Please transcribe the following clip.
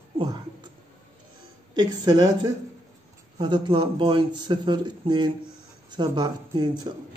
1. X 3 هتطلع 0.02727.